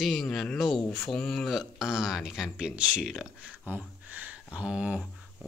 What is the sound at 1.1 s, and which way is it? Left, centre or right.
Speech, centre.